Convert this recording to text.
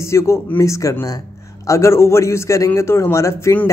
को मिक्स करना है। अगर ओवर यूज़ करेंगे तो हमारा फिन।